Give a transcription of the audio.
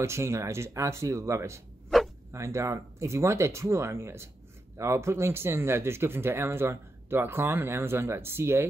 Change on it. I just absolutely love it. And if you want that 2-alarm unit, I'll put links in the description to Amazon.com and Amazon.ca.